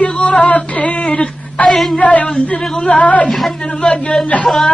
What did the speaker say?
غراقينخ، أينا يوزرغ ماك حد المقل.